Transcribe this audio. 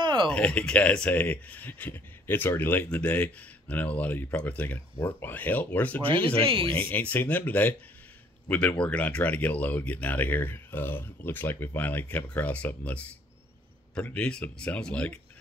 Hey guys, hey, it's already late in the day. I know a lot of you probably thinking, "Where, well, hell, where's the G's? We ain't seen them today." We've been working on trying to get a load, getting out of here. Looks like we finally came across something that's pretty decent, it sounds like.